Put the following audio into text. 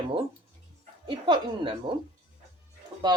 I po innemu, bo